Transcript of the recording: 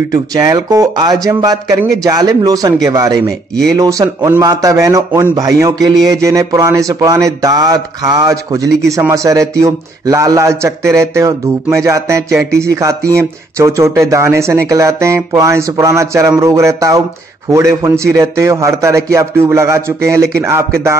YouTube channel को। आज हम बात करेंगे जालिम लोशन के बारे में। ये लोशन उन माता बहनों, उन भाइयों के लिए जिन्हें पुराने से पुराने दांत, खाज, खुजली की समस्या रहती हो, लाल लाल चकते रहते हो, धूप में जाते हैं, चेंटी सी खाती हैं, छोटे छोटे दाने से निकल आते हैं, पुराने से पुराना चर्म रोग रहता हो, फोड़े फुंसी रहते हो, हर तरह की आप ट्यूब लगा चुके हैं लेकिन आपके दांत।